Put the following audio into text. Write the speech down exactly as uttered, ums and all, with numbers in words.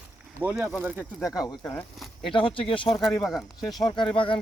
বলি আপনাদেরকে একটু দেখাও এখানে। এটা হচ্ছে গিয়ে সরকারি বাগান। সেই সরকারি বাগান।